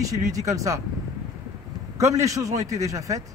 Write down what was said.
Il lui dit comme ça: comme les choses ont été déjà faites,